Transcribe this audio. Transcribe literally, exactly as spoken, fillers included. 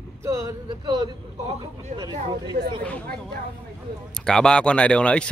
Cờ cờ thì cũng có không thì trao, bây giờ mày không anh trao. Cả ba con này đều là ích.